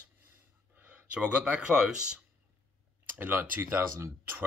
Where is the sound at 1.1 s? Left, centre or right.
Right.